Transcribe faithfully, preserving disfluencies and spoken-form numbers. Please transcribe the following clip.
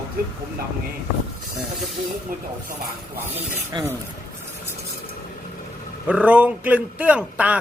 ทึบผมดำไง ถ้าจะพูมุกมันจะออกสว่างสว่างนั่นไง อืม โรงกลึงเตื้องตา